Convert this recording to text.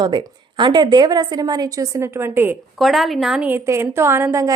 అంటే దేవర సినిమాని చూసినటువంటి కొడాలి నాని అయితే ఎంతో ఆనందంగా.